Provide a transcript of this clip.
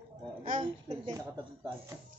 Ah, pwede. Nakatatlo tayo.